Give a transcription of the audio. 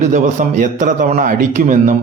ദിവസം എത്ര തവണ അടിക്കുമെന്നും.